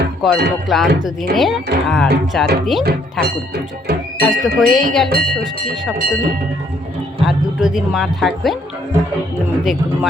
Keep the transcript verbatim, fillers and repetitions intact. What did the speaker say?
কর্মক্লান্ত দিনের আর চার দিন ঠাকুর পুজো। আজ তো হয়েই গেল ষষ্ঠী সপ্তমী, আর দুটো দিন মা থাকবেন। দেখুন মা।